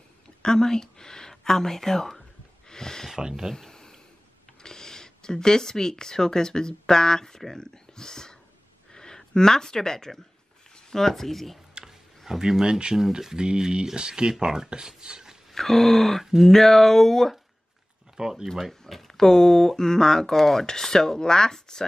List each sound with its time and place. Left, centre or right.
0.4 s speech: left
2.7 s a sound: centre
3.2 s speech: right
3.6 s a sound: centre
4.6 s speech: centre
12.3 s speech: centre
14.4 s speech: centre
15.5 s speech: centre
18.1 s speech: centre
18.7 s speech: centre